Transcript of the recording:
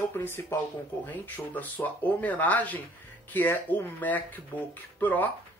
O principal concorrente, ou da sua homenagem, que é o MacBook Pro.